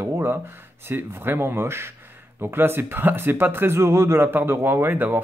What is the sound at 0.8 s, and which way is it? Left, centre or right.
Speech, right.